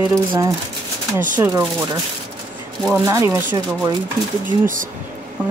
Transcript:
Tomatoes and sugar water. Well, not even sugar water. You keep the juice.